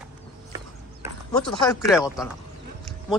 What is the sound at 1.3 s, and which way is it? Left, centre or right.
Speech, centre.